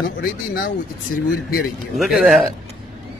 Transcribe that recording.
Not ready now. It will be ready. Look at that.